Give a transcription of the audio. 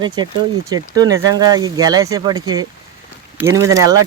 చెట్టు, ఈ చెట్టు నిజంగా ఈ గెలేసేపటికి 8 నెలల.